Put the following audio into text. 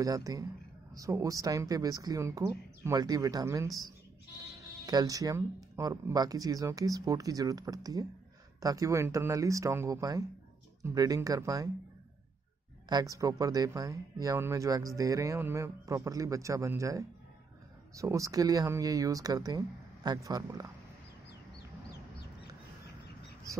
जाती हैं। सो उस टाइम पे बेसिकली उनको मल्टीविटामिन्स, कैल्शियम और बाकी चीज़ों की सपोर्ट की ज़रूरत पड़ती है ताकि वो इंटरनली स्ट्रांग हो पाएँ, ब्रीडिंग कर पाएँ, एग्स प्रॉपर दे पाएँ या उनमें जो एग्स दे रहे हैं उनमें प्रॉपरली बच्चा बन जाए। सो उसके लिए हम ये यूज़ करते हैं एग फार्मूला। सो।